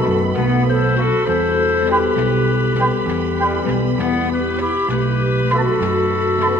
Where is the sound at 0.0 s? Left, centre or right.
Right.